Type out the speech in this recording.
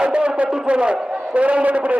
பட்டு சொன்னார். ஒரு ஆள் மட்டும்.